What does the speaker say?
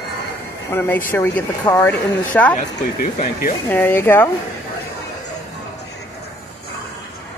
Want to make sure we get the card in the shot. Yes, please do. Thank you. There you go.